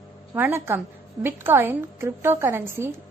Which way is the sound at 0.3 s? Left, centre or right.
Centre.